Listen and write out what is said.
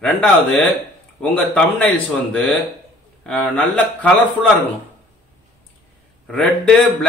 ரெண்டாவது, உங்க தம்ப்நெயில்ஸ் வந்து நல்ல கலர்ஃபுல்லா இருக்கணும். ரெட்டு,